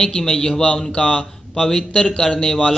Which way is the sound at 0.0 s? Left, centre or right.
Centre.